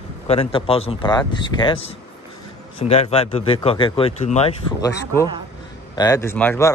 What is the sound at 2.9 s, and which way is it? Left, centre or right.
Speech, centre.